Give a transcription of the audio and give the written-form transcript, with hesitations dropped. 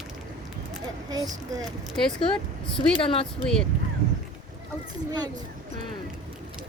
It tastes good. Taste good? Sweet or not sweet? Oh, sweet. อืม.